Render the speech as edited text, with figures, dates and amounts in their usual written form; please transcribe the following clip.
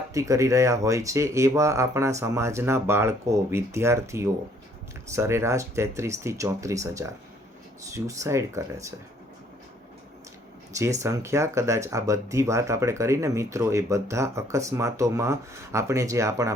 પ્રાપ્તિ કરી રહ્યા હોય છે એવા આપણા સમાજના બાળકો, વિદ્યાર્થીઓ સરેરાશ 33થી 34 હજાર સ્યુસાઇડ કરે છે. જે સંખ્યા કદાચ આ બધી વાત આપણે કરીને મિત્રો, એ બધા અકસ્માતોમાં આપણે જે આપણા